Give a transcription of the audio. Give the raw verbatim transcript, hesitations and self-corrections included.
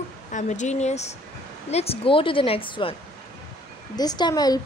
I'm a genius. Let's go to the next one. This time I will